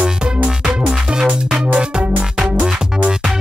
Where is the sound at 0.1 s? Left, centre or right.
Right.